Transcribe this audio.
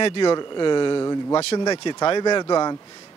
Diyor başındaki Tayyip Erdoğan.